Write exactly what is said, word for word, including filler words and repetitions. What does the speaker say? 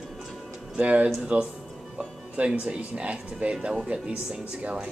There are little th- things that you can activate that will get these things going.